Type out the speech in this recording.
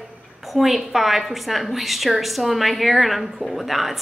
0.5% moisture still in my hair, and I'm cool with that.